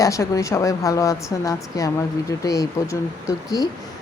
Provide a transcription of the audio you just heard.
আশা করি সবাই ভালো আছেন। আজকে আমার ভিডিওটা এই পর্যন্ত কি।